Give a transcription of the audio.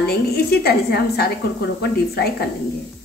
लेंगे। इसी तरह से हम सारे कुरकुरों को डीप फ्राई कर लेंगे।